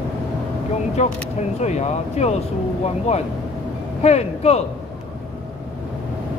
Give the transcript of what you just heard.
恭祝千岁爷照事圆满，献告。